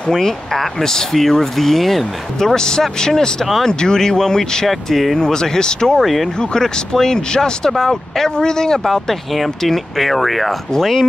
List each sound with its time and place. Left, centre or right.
0.1 s speech: centre
2.5 s speech: centre
4.6 s speech: centre
5.2 s speech: centre
5.9 s speech: centre
6.5 s speech: centre
8.8 s speech: centre